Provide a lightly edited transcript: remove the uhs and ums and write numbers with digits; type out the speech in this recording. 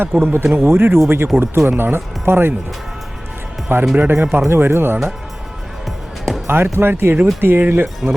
കുടുംബത്തിന് 1 രൂപയ്ക്ക് കൊടുത്തു എന്നാണ് പറയുന്നത്. പാരമ്പര്യമായിട്ട് ഇങ്ങനെ പറഞ്ഞു വരുന്നതാണ്. 1977